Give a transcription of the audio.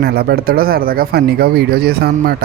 ఎలా పెడతాడో సరదాగా ఫన్నీగా వీడియో చేసాం అనమాట.